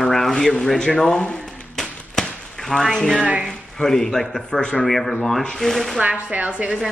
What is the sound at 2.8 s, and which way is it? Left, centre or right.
Speech, centre.